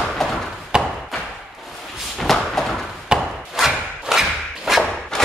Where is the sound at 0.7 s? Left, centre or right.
Centre.